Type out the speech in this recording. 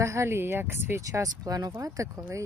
Взагалі, як свій час планувати, коли